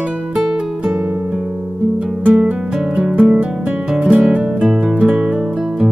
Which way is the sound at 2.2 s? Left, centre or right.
Right.